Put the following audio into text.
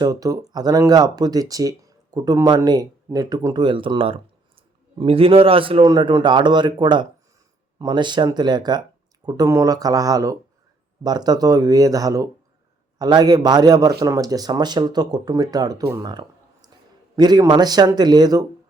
అవుతూ అదనంగా అప్పు తెచ్చి కుటుంబాన్ని నెట్టుకుంటూ వెళ్తున్నారు. మిథున రాశిలో ఉన్నటువంటి ఆడవారికి కూడా మనశ్శాంతి లేక కుటుంబంలో కలహాలు, భర్తతో విభేదాలు, అలాగే భార్యాభర్తల మధ్య సమస్యలతో కొట్టుమిట్టాడుతూ ఉన్నారు. వీరికి మనశ్శాంతి లేదు.